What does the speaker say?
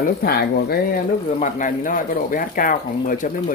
Nước thải của cái nước rửa mặt này thì nó có độ pH cao khoảng 10 đến.